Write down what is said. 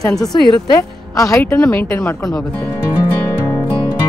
Chances ಇರುತ್ತೆ. ಆ ಹೈಟನ್ನು maintain ಮಾಡ್ಕೊಂಡು ಹೋಗುತ್ತೆ.